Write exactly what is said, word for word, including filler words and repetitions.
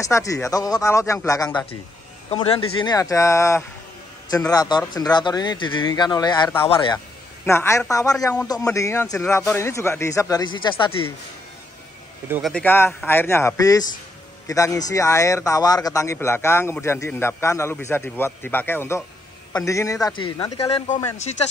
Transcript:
Tadi atau kokot laut yang belakang tadi. Kemudian di sini ada generator. Generator ini didinginkan oleh air tawar ya. Nah, air tawar yang untuk mendinginkan generator ini juga dihisap dari si ces tadi. Itu ketika airnya habis, kita ngisi air tawar ke tangki belakang, kemudian diendapkan, lalu bisa dibuat dipakai untuk pendingin ini tadi. Nanti kalian komen, si ces.